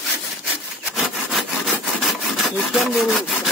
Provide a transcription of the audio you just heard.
Hujan.